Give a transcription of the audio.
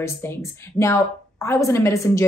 Those things. Now, I was in a medicine